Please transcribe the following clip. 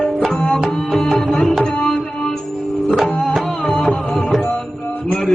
ರಾಮನಂತ ರಾಮನಂತ.